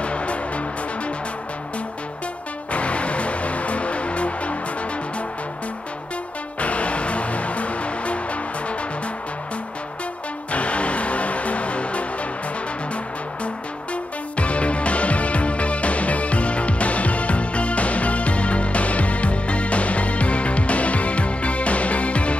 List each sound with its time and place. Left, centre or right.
0.0 s music: left
2.7 s music: left
6.6 s music: left
10.5 s music: left
14.3 s music: left